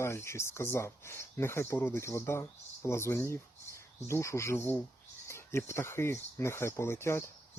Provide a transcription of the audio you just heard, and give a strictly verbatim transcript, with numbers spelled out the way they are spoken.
Сказав: нехай породить вода плазунів, душу живу, і птахи нехай полетять.